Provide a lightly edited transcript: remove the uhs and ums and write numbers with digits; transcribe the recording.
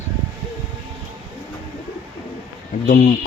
একদম।